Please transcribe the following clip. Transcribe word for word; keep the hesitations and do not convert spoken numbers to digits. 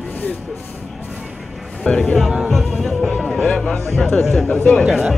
వచ్చాడు.